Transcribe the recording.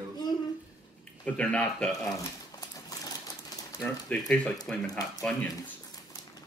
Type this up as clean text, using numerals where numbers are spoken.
But they're not the, they taste like Flamin' Hot Funyuns.